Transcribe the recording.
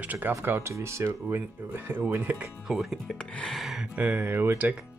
Jeszcze kawka oczywiście, łyniek, łyczek.